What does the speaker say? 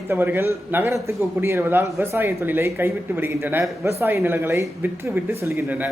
படித்தவர்கள் நகரத்துக்கு குடியேறுவதால் விவசாய தொழிலை கைவிட்டு விடுகின்றனர். விவசாய நிலங்களை விற்றுவிட்டு செல்கின்றனர்.